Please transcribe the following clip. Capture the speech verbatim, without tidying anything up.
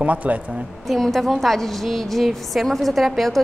Como atleta, né? Tenho muita vontade de, de ser uma fisioterapeuta.